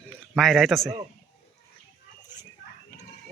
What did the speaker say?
মায়ের আইতাছে।